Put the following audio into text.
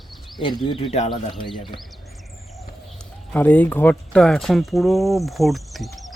এর বিউটিটা আলাদা হয়ে যাবে। আর এই ঘরটা এখন পুরো ভর্তি।